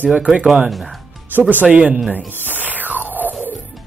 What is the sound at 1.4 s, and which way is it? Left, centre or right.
Speech, right.